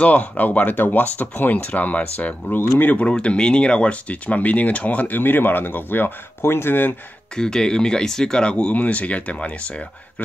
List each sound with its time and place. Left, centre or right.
0.0 s speech: left
3.0 s speech: left
7.3 s speech: centre